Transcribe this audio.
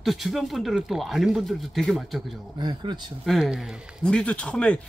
또 주변 분들은 또 아닌 분들도 되게 많죠, 그죠? 네, 그렇죠. 예. 우리도 처음에.